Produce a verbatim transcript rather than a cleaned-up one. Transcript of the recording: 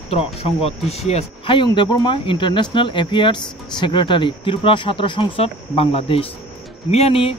Sangha T C S. Hayung Debbarma, International Affairs Secretary, Tripura Chhatra Sangsad Bangladesh. Miyani.